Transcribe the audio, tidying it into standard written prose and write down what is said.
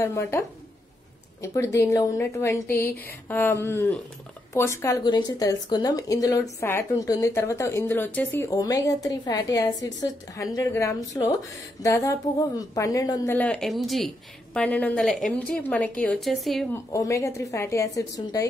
అనమాట. ఇప్పుడు దీనిలో ఉన్నటువంటి పోషకాల గురించి తెలుసుకుందాం. ఇందులో ఫ్యాట్ ఉంటుంది. తర్వాత ఇందులో వచ్చేసి omega 3 fatty acids 100 grams లో దాదాపుగా 1200 mg మనకి వచ్చేసి omega 3 fatty acids ఉంటాయి.